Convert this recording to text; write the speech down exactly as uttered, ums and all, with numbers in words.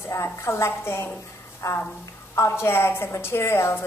Uh, collecting um, objects and materials.